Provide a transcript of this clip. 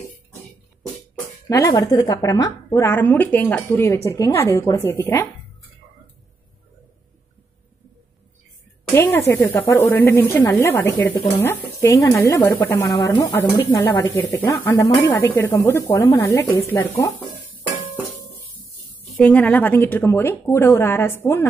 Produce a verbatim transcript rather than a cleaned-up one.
நல்லா வறுத்ததுக்கு அப்புறமா ஒரு அரை மூடி தேங்காய் துருவி வச்சிருக்கேங்க, அதை இது கூட சேர்த்திக்கிறேன். தேங்காய் சேர்த்ததுக்கு அப்புறம் ஒரு ரெண்டு நிமிஷம் நல்லா வதக்கி எடுத்துக்கணுங்க. தேங்காய் நல்லா வறுப்பட்ட மணம் வரணும். அதை முடிக்கு நல்லா வதக்கி எடுத்துக்கலாம். அந்த மாதிரி வதக்கி எடுக்கும் போது குழம்பு நல்லா டேஸ்ட்ல இருக்கும். தேங்காய் நல்லா வதங்கிட்டு இருக்கும் போதே கூட ஒரு அரை ஸ்பூன்.